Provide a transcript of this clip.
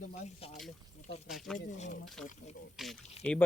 Dumaan sakali. Motor tricycle. Pwede motor tricycle. Iba.